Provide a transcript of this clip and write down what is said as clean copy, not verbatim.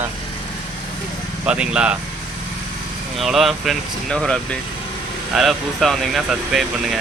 பார்த்தீங்களா? அவ்வளோதான் ஃப்ரெண்ட்ஸ், சின்ன ஒரு அப்டேட். அதெல்லாம் புதுசாக வந்தீங்கன்னா சப்ஸ்கிரைப் பண்ணுங்கள்.